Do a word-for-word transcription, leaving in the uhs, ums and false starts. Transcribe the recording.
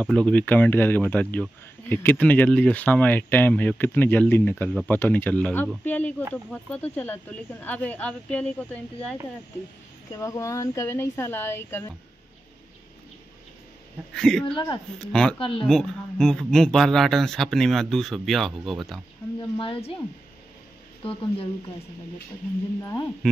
आप लोग भी कमेंट करके बता दो कि कितने जल्दी जो समय है, टाइम है, जो कितने जल्दी निकल रहा, पता नहीं चल रहा। अब पहले को तो बहुत पता चला तो, लेकिन अब अब पहले को तो इंतजार करती कि भगवान कभी नहीं साल आए कभी। तुम्हें लगा था कि हाँ, कर लो। मुँह मुँह बार राटन सपने में दूसरो ब्याह होगा बताओ। हम जब मर जाए तो तुम जरूर कह सकते, जब तक हम जिंदा हैं।